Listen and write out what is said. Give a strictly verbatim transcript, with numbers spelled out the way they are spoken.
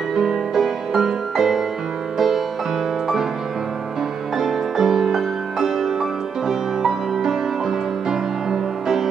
(no speech)